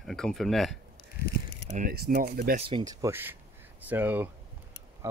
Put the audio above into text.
And come from there. And it's not the best thing to push. So I